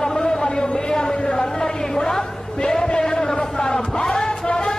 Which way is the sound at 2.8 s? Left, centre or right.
Left.